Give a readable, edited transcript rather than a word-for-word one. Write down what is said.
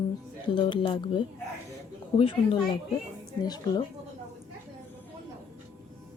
সুন্দর লাগবে, খুবই সুন্দর লাগবে জিনিসগুলো।